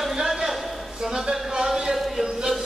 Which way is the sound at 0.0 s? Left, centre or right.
Centre.